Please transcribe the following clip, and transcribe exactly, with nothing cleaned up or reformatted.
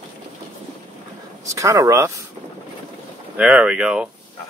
It's kind of rough. There we go.